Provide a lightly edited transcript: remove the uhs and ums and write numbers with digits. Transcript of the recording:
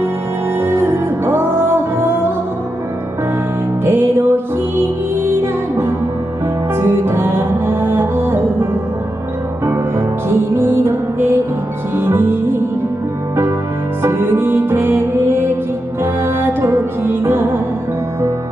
頬、手のひらに伝う君の寝息に過ぎてきた時が。